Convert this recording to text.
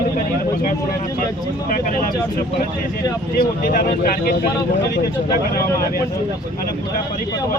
કરી અને પગાર ધોરણ આપશે, છૂટા કરેલા વ્યક્તિને પરત લેશે. જે હોદ્દેદારોને ટાર્ગેટ કરી ખોટી રીતે છૂટા કરવામાં આવ્યા છે અને ખોટા પરિપત્રો.